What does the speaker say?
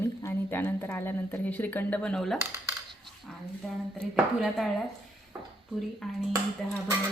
आणि त्यानंतर आल्यानंतर हे श्रीखंड बनवलं आणि त्यानंतर इथे पुऱ्या तळल्या, पुरी आणि इथे हा बनवला.